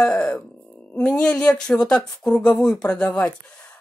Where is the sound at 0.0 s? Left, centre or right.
Centre.